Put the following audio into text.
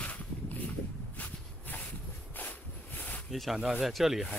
没想到在这里还。